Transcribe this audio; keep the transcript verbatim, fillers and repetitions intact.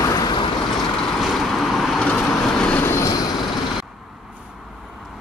(no speech)